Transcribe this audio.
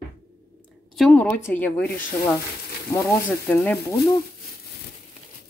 В цьому році я вирішила, морозити не буду.